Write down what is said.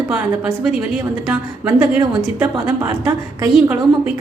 அந்த பசுபதி வெளியே வந்துட்டான். வந்த கையில உன் சித்தப்பா தான் பார்த்தா கையும் களவுமா போய்.